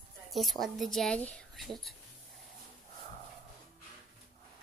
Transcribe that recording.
Jest ładny dzień.